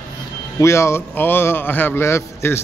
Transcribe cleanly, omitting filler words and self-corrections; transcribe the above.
We out. All I have left is